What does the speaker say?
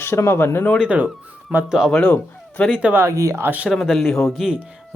ಆಶ್ರಮವನ್ನು ನೋಡಿದಳು ಮತ್ತು ಅವಳು ತ್ವರಿತವಾಗಿ ಆಶ್ರಮದಲ್ಲಿ ಹೋಗಿ.